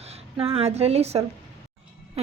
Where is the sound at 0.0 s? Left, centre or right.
Right.